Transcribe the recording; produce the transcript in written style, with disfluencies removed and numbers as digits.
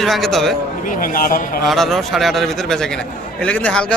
ভাঙে তবে 18, 18.5-এর ভিতরে বেচা কিনা। এটা কিন্তু হালকা।